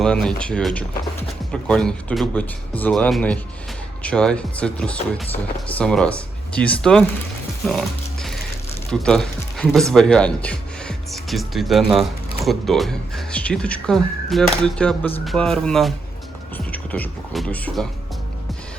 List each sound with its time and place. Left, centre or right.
0.0 s speech: centre
7.7 s music: centre
8.9 s speech: centre